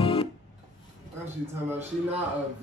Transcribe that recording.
Now she talking about she not a